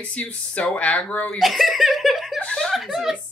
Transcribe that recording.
Makes you so aggro. You Jesus.